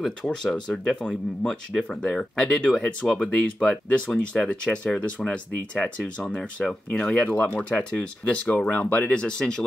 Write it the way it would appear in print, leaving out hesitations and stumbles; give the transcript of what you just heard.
The torsos, they're definitely much different there. I did do a head swap with these, but this one used to have the chest hair. This one has the tattoos on there, so, you know, he had a lot more tattoos this go around, but it is essentially